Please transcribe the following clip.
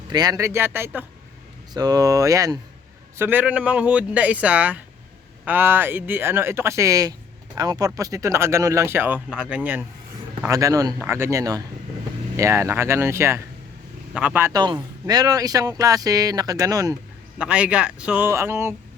300 yata ito. So, ayan. So, meron namang hood na isa. Ito kasi, ang purpose nito, nakaganon lang siya, oh. Nakaganyan. Nakaganon, nakaganyan, oh. Ayan, nakaganon siya. Nakapatong. Meron isang klase, nakaganon. Nakahiga. So, ang